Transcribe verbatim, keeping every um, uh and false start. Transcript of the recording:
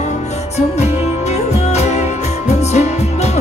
從年月裏，能全部。